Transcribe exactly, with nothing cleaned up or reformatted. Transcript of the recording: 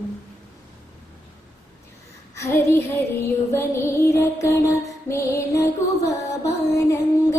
ಹರಿಹರಿಯುವ ನೀರ ಕಣ ಮೇಲಗುವ ಬಾನಂಗ.